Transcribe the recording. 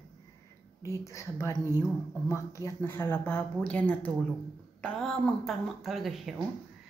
Dito sa banyo, umakyat na sa lababo, diyan natulog. Tamang-tama talaga siya, oh.